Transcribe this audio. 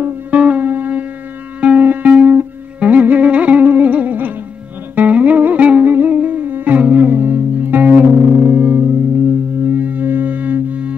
(no speech)